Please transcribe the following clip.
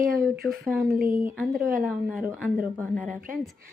YouTube family అందరూ ఎలా ఉన్నారు? అందరూ బాగున్నారా ఫ్రెండ్స్?